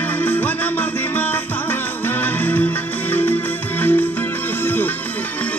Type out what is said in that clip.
وأنا مرضي ما طال.